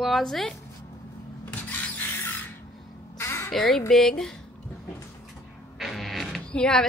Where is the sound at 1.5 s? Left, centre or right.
Left.